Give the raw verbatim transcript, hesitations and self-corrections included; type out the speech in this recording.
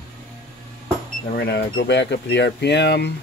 Then we're gonna go back up to the R P M.